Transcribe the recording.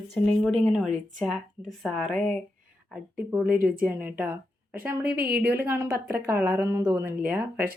വെളിച്ചെണ്ണയും കൂടി ഇങ്ങനെ ഒഴിച്ചാൽ എന്റെ സാറേ അടിപൊളി രുചിയാണ് കേട്ടോ. പക്ഷെ നമ്മൾ ഈ വീഡിയോയിൽ കാണുമ്പോൾ അത്ര കളറൊന്നും തോന്നുന്നില്ല. പക്ഷെ.